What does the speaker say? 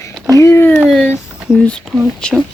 100. 100 parça.